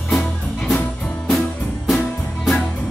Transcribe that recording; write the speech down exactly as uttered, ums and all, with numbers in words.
(no speech)